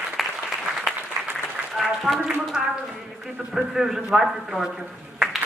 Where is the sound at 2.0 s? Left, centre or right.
Centre.